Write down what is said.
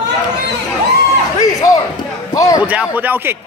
Squeeze hard. Hard. Pull down, pull down. Okay.